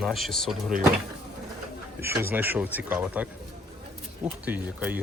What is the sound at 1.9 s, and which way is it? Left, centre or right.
Speech, centre.